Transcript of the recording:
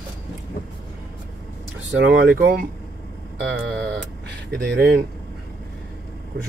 السلام عليكم. كي دايرين؟ كلشي.